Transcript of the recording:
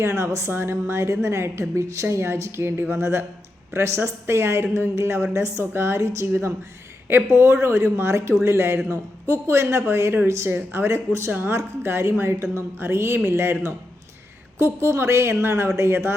അവസാനം മരുന്നിനായിട്ട് ഭിക്ഷ യാചിക്കേണ്ടി വന്നത്. പ്രശസ്തയായിരുന്നുവെങ്കിൽ അവരുടെ സ്വകാര്യ ജീവിതം എപ്പോഴും ഒരു മറയ്ക്കുള്ളിലായിരുന്നു. കുക്കു എന്ന പേരൊഴിച്ച് അവരെക്കുറിച്ച് ആർക്കും കാര്യമായിട്ടൊന്നും അറിയുകയുമില്ലായിരുന്നു. കുക്കു മൊറേ എന്നാണ് അവരുടെ.